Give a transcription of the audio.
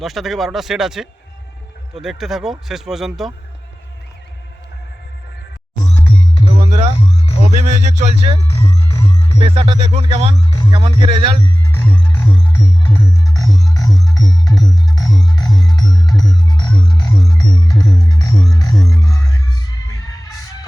10টা থেকে 12টা সেট আছে, তো দেখতে থাকো শেষ পর্যন্ত। তো বন্ধুরা, অভি মিউজিক চলছে, প্রেসারটা দেখুন কেমন কেমন কি রেজাল্ট।